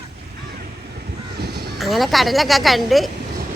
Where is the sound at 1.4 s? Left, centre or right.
Right.